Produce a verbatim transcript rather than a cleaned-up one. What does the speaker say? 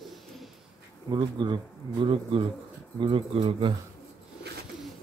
Guruk guruk, guruk guruk, guruk guruk. Ha.